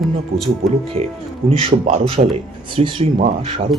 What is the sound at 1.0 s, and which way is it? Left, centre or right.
Speech, centre.